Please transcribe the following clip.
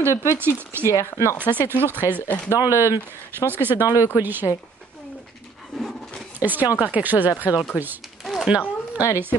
De petites pierres. Non, ça c'est toujours 13. Je pense que c'est dans le colis, chérie. Est-ce qu'il y a encore quelque chose après dans le colis? Non. Allez, c'est